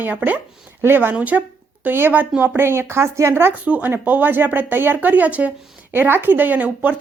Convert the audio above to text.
આપણે લેવાનું છે. તો એ વાતનું આપણે અહીંયા ખાસ ધ્યાન રાખશું અને પૌવા જે આપણે તૈયાર કર્યા છે એ રાખી દઈએ અને ઉપર.